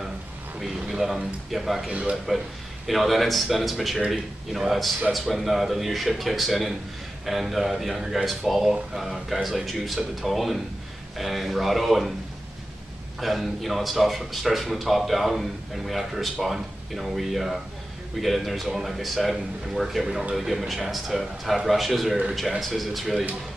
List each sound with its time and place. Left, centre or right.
0.6 s speech: centre
1.9 s a man's voice: right
2.9 s speech: centre
13.2 s speech: centre